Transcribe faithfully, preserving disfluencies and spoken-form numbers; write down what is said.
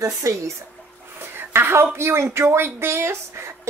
The season. I hope you enjoyed this.